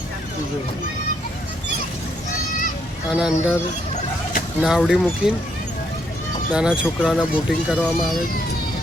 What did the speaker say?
જો, આના અંદર નાવડી મૂકીને નાના છોકરાના બોટિંગ કરવામાં આવે છે.